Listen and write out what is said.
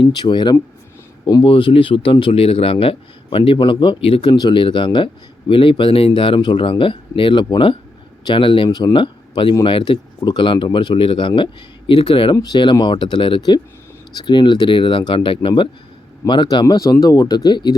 Inch உயரம், 9 சுழி சுத்தம்னு சொல்லியிருக்கிறாங்க. வண்டி பழக்கம் இருக்குன்னு சொல்லியிருக்காங்க. விலை 15,000 சொல்கிறாங்க. நேரில் போனால் சேனல் நேம் சொன்னால் 13,000த்துக்கு கொடுக்கலான்ற மாதிரி சொல்லியிருக்காங்க. இருக்கிற இடம் சேலம் மாவட்டத்தில் இருக்குது. ஸ்க்ரீனில் தெரிகிறது தான் கான்டாக்ட் நம்பர். மறக்காமல் சொந்த ஓட்டுக்கு இது.